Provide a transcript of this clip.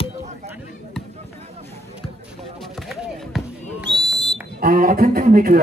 अत्यन्तै मिठो।